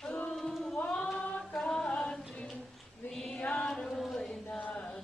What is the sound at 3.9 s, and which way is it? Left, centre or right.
Chant, centre.